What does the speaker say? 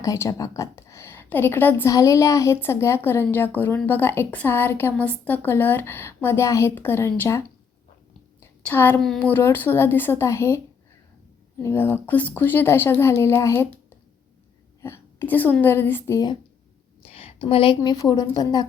टाकायच्या पाकात. तर इकडं झालेल्या आहेत सगळ्या करंज्या करून. बघा, एकसारख्या मस्त कलरमध्ये आहेत करंज्या, छान मुरडसुद्धा दिसत आहे. आणि बघा, खुसखुशीत अशा झालेल्या आहेत, किती सुंदर दिसतीये. तुम्हाला एक मी फोडून पण दाखव.